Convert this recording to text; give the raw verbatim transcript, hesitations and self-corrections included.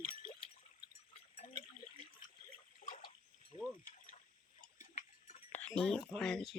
ตอนนี้ควายก็จะ